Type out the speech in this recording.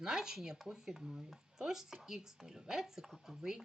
Значення похідної. В точці х0 це кутовий.